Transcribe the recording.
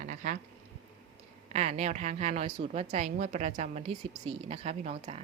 นะคะ แนวทางฮานอยสูตรวัดใจงวดประจำวันที่ 14 นะคะ พี่น้องจ๋า